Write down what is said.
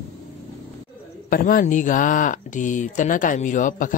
ပထမနည်းကဒီသေနတ်ကိုင်ပြီးတော့ပခ